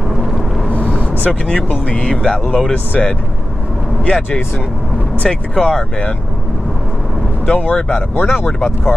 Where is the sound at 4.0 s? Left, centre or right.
Left.